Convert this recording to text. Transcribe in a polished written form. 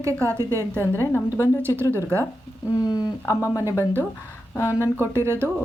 ಕಾದಿದ್ದೆ ಅಂತಂದರೆ, ನಮ್ಮದು ಬಂದು ಚಿತ್ರದುರ್ಗ, ಅಮ್ಮ ಮನೆ ಬಂದು ನಾನು ಕೊಟ್ಟಿರೋದು.